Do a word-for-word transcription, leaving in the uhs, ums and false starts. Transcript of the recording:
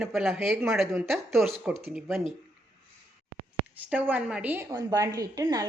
ಪಲಾವ್ ಹೇಗೆ ಮಾಡೋದು ಅಂತ ತೋರಿಸ್ಕೊಡ್ತೀನಿ, ಬನ್ನಿ. ಸ್ಟವ್ ಆನ್ ಮಾಡಿ ಒಂದು ಬಾಣಲಿ ಇಟ್ಟು ನಾಲ್ಕು.